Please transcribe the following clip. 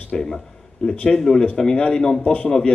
Sistema. Le cellule staminali non possono viaggiare.